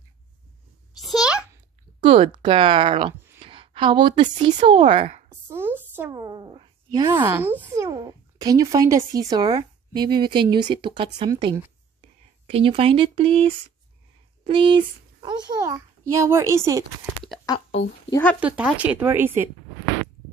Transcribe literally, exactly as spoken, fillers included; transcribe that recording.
Here. Good girl. How about the scissor? Scissor. Yeah. Scissor. Can you find the scissor? Maybe we can use it to cut something. Can you find it, please? Please? Right here. Yeah, where is it? Uh-oh. You have to touch it. Where is it?